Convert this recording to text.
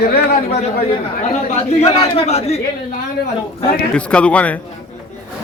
किसका दुकान है?